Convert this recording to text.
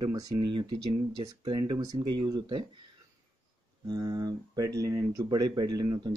Machine नहीं होती, जिन जैसे कैलेंडर मशीन का यूज़ होता है बेड लिनन, जो बड़े बेड लिनन होते हैं।